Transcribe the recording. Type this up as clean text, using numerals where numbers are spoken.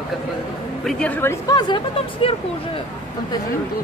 Как бы придерживались базы, а потом сверху уже фантазировали.